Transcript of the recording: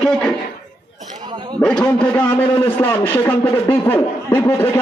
Kick Mithun থেকে আমিনুল ইসলাম, সেখান থেকে দীপু, দীপু থেকে।